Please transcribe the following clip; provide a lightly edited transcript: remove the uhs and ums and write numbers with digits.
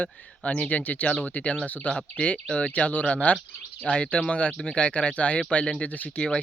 आणि ज्यांचे चालू होते त्यांनासुद्धा हप्ते चालू राहणार आहे. तर मग तुम्ही काय करायचं आहे, पहिल्यांदा जशी KYC.